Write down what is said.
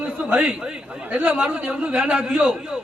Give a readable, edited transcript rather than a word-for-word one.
છું ભાઈ, એટલે મારું દેવનું વેન આપ્યો.